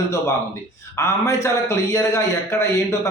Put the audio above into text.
బాగుంది. ఆ అమ్మాయి చాలా క్లియర్గా ఎక్కడ ఏంటో.